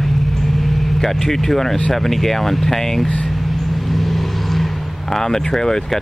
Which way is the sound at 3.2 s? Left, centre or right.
Centre.